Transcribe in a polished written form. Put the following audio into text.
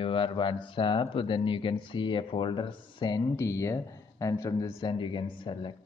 Your WhatsApp, then you can see a folder send here, and from the send you can select.